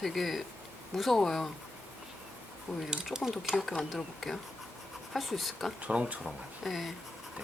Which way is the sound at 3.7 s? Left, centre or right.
Centre.